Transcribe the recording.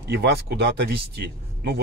и вас куда-то вести. Ну.